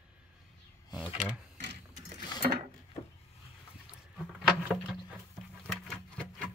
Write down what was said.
Okay.